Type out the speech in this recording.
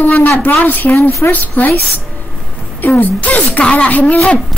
The one that brought us here in the first place. It was this guy that hit me in the head.